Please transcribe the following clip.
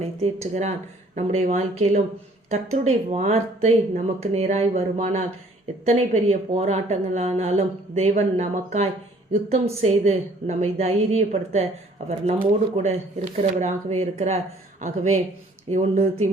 தேற்றுகிறான். நம்முடைய வாழ்க்கையிலும் கர்த்தருடைய வார்த்தை நமக்கு நேராய் வருமானால் எத்தனை பெரிய போராட்டங்களானாலும் தேவன் நமக்காய் யுத்தம் செய்து நம்மை தைரியப்படுத்த அவர் நம்மோடு கூட இருக்கிறவராகவே இருக்கிறார். ஆகவே 1.